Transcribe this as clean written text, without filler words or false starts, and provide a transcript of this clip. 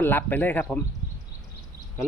หลับไปเลยครับผม